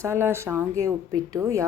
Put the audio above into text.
ಮಸಾಲ ಶಾವಿಗೆ ಉಪ್ಪಿಟ್ಟು.